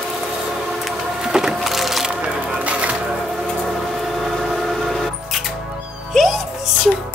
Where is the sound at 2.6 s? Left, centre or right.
Right.